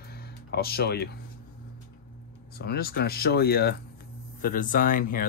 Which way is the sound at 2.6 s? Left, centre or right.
Left.